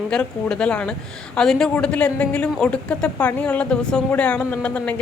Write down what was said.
കൂടുതലാണ്. അതിന്റെ കൂട്ടത്തിൽ എന്തെങ്കിലും ഒടുക്കത്തെ പണിയുള്ള ദിവസവും കൂടെ ആണെന്നുണ്ടെന്നുണ്ടെങ്കിൽ.